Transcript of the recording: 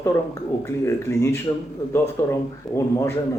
клінічным доктором, він може